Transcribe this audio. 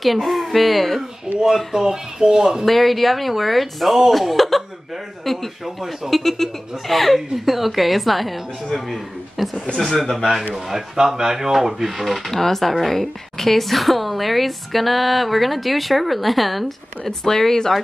Fifth. What the fuck? Larry, do you have any words? No, this is embarrassing. I don't want to show myself right now. That's not me. Okay, it's not him. This isn't me, dude. It's okay. This isn't the manual. I thought manual would be broken. Oh, is that right? Okay, so we're gonna do Sherbet Land. It's Larry's art.